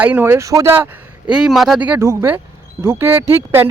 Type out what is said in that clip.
Line হয়ে সোজা এই মাথা দিকে ঢুকবে, ঢুকে ঠিক।